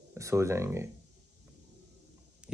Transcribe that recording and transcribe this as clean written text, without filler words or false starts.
सो जाएंगे।